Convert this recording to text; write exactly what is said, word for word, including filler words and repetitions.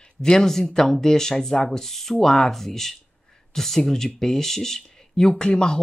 Vênus, então, deixa as águas suaves do signo de Peixes e o clima